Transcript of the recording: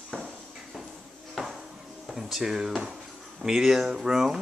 Into media room.